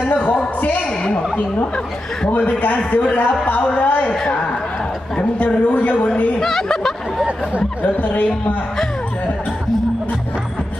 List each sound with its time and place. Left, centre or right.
0.1 s a man's voice: left
5.4 s speech: left
6.4 s speech: centre
7.8 s speech: left